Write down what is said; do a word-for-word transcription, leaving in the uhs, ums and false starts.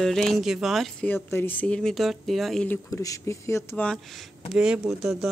Rengi var. Fiyatları ise yirmi dört lira elli kuruş bir fiyatı var. Ve burada da